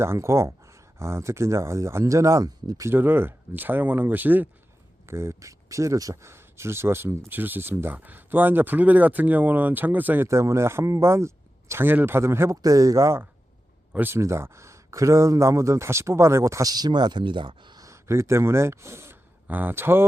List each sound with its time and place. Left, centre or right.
0.0 s speech: right
2.8 s speech: right
5.0 s speech: right
6.3 s speech: right
10.2 s speech: right
12.6 s speech: right
13.9 s speech: right
14.2 s speech: right
16.7 s speech: right
17.7 s speech: right